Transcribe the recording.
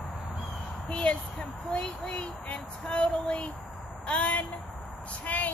He is completely and totally unchanging.